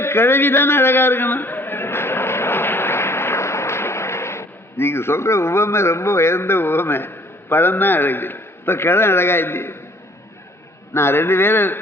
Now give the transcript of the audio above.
கிழவி தானே அழகா இருக்கணும். நீங்க சொல்ற உவமை ரொம்ப உயர்ந்த உவமை. பழம் தான் அழகு, இப்ப கிழம் அழகா இல்லையே. நான் ரெண்டு பேரும்.